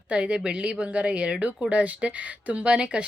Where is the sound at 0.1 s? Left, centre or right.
Right.